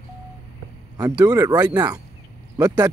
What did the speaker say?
I'm doing it right now. Let that